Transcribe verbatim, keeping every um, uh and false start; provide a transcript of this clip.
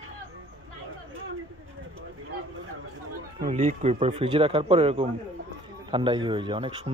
Liquid, পরে ফ্রিজে রাখার পর এরকম ঠান্ডা ইয়ে হয়ে যায়, অনেক সুন্দর।